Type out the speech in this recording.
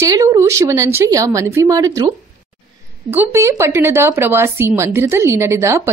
ಚೇಳೂರು ಶಿವನಂಜಯ್ಯ ಮನವಿ ಮಾಡಿದ್ರು. ಗುಬ್ಬಿ ಪಟ್ಟಣದ ಪ್ರವಾಸಿ ಮಂದಿರದಲ್ಲಿ ನಡೆದ.